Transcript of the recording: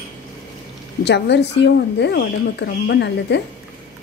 ஜவ்வரிசியும் வந்து உடம்புக்கு ரொம்ப நல்லது.